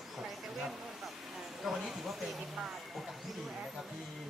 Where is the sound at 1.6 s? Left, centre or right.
Centre.